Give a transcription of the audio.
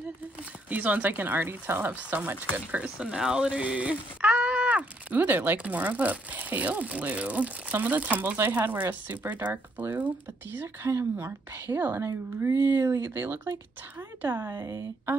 These ones I can already tell have so much good personality. Ah! Ooh, they're like more of a pale blue. Some of the tumbles I had were a super dark blue, but these are kind of more pale and they look like tie-dye.